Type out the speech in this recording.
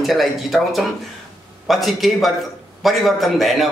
मान्छेलाई जिताउँछौँ, पछि केही परिवर्तन भएन।